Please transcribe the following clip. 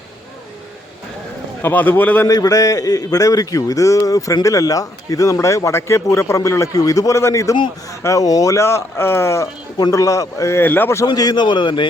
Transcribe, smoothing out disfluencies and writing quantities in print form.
അപ്പോൾ അതുപോലെ തന്നെ ഇവിടെ ഒരു ക്യൂ, ഇത് ഫ്രണ്ടിലല്ല, ഇത് നമ്മുടെ വടക്കേ പൂരപ്പറമ്പിലുള്ള ക്യൂ. ഇതുപോലെ തന്നെ ഇതും ഓല കൊണ്ടുള്ള എല്ലാ വർഷവും ചെയ്യുന്ന പോലെ തന്നെ.